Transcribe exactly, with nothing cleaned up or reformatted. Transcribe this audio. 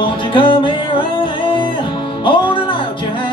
Won't you come here running, holding out your hand?